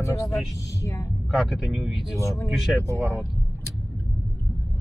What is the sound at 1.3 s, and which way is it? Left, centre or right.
Speech, centre.